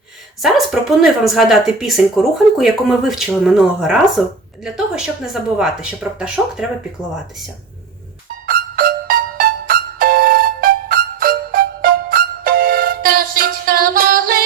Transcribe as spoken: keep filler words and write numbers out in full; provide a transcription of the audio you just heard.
Зараз пропоную вам згадати пісеньку-руханку, яку ми вивчили минулого разу, для того, щоб не забувати, що про пташок треба піклуватися. Пташечка.